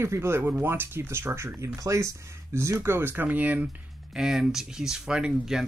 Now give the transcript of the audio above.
People that would want to keep the structure in place. Zuko is coming in, and he's fighting against.